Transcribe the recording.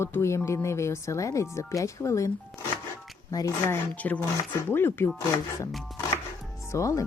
Готуємо лінивий оселедець за 5 хвилин. Нарізаємо червону цибулю півкольцями, солимо.